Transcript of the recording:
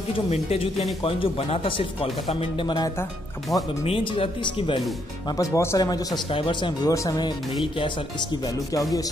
की जो मिंटेज होती है यानी कॉइन जो बना था सिर्फ कोलकाता मिंट ने बनाया था। अब बहुत मेन चीज़ आती है इसकी वैल्यू। हमारे पास बहुत सारे हमारे जो सब्सक्राइबर्स हैं, व्यूअर्स हैं, हमें मेल किया है सर इसकी वैल्यू क्या होगी।